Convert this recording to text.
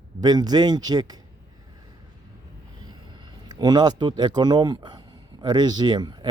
Бензинчик. У нас тут економ режим.